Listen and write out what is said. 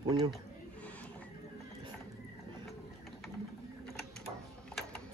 Puño.